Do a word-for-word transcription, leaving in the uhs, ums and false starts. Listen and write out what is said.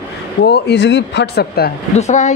वो ईजिली फट सकता है। दूसरा है।